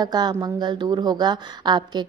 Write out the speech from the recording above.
का अमंगल दूर होगा, आपके।